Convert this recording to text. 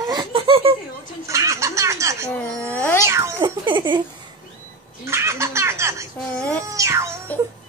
무슨 말씀이세요? 전 전혀 모르는데요. 괜히 다른.